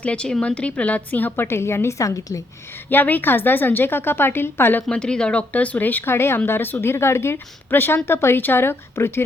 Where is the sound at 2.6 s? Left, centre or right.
Left.